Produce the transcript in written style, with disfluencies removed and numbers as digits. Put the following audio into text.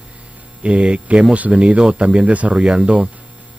Que hemos venido también desarrollando.